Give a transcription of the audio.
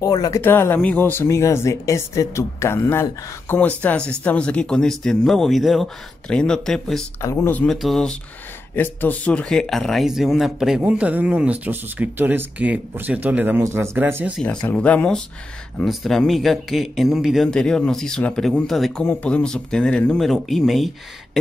Hola, ¿qué tal amigos, amigas de este tu canal? ¿Cómo estás? Estamos aquí con este nuevo video trayéndote pues algunos métodos. Esto surge a raíz de una pregunta de uno de nuestros suscriptores que, por cierto, le damos las gracias y la saludamos a nuestra amiga que en un video anterior nos hizo la pregunta de cómo podemos obtener el número IMEI.